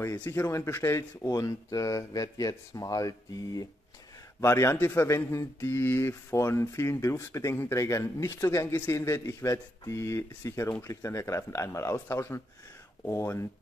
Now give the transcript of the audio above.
Neue Sicherungen bestellt und werde jetzt mal die Variante verwenden, die von vielen Berufsbedenkenträgern nicht so gern gesehen wird. Ich werde die Sicherung schlicht und ergreifend einmal austauschen und